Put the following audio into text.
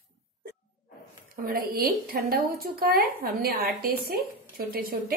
हमारा एग ठंडा हो चुका है। हमने आटे से छोटे छोटे।